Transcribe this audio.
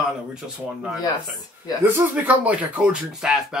We just won 9-0. Yes. This has become like a coaching staff